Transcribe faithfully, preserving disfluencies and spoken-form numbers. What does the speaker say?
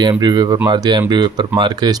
Emery paper मार दिया। Emery paper मार के इस।